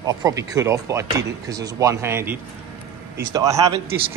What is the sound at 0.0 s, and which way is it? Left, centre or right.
Speech, centre.